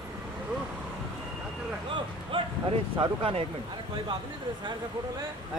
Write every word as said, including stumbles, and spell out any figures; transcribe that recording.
अरे शाहरुख खान है, एक मिनट। अरे कोई बात नहीं, तेरे साइड से फोटो ले।